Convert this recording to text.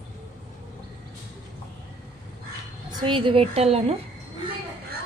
So ఇది పెట్టాలను.